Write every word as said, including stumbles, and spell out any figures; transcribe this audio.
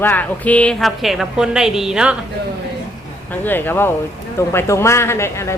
ว่าโอเครับแขกรับคนได้ดีเนาะ โดย ทางเอื้อยก็เว้าตรงไปตรงมาอะไรอะไร